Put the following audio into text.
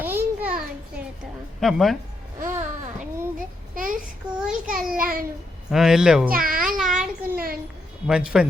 ఏం కావట్లేదు. అమ్మా. నేను స్కూల్కి వెళ్ళాను. వెళ్ళావు. చాలా ఆడుకున్నాను. మంచి పని.